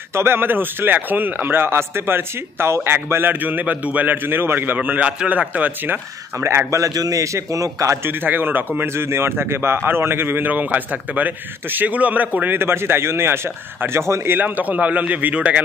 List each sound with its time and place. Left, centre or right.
0.1 s a man's voice: right
6.7 s a man's voice: right
8.1 s a man's voice: right